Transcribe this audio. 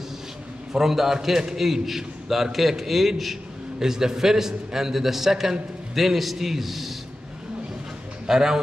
From the Archaic Age. The Archaic Age is the first and the second dynasties around.